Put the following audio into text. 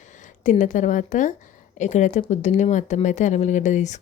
తిన్న తర్వాత ఇక్కడైతే పొద్దున్నే మా అత్తమ్మ అయితే అల్లం వెల్లిగడ్డ.